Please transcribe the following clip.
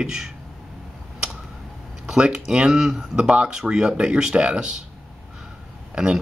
Click in the box where you update your status, and then